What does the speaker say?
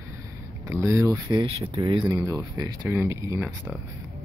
The little fish, if there is any little fish, they're gonna be eating that stuff.